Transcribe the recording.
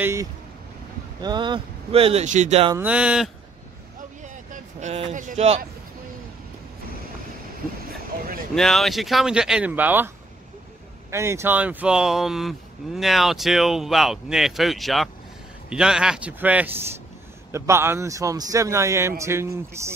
We're literally down there. Oh yeah, don't forget to tell them that between. Oh, really? Now, if you're coming to Edinburgh, any time from now till, well, near future, you don't have to press the buttons from 7 a.m. to